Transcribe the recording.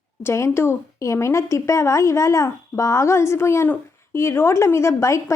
జయంతు, ఏమైనా తిప్పావా ఇవాళ? బాగా అలసిపోయాను. ఈ రోడ్ల మీద బైక్.